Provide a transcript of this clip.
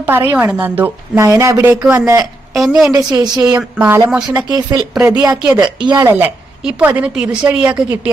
പറയുവാണ് നന്ദു. നയന അവിടേക്ക് വന്ന് എന്നെ എന്റെ ചേച്ചിയെയും മാലമോഷണ കേസിൽ പ്രതിയാക്കിയത് ഇയാളല്ലേ, ഇപ്പൊ അതിന് തിരിച്ചടിയാക്ക് കിട്ടിയ.